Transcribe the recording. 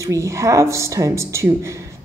3 halves times 2.